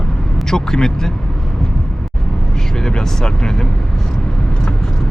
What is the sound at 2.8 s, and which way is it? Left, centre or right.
Speech, centre.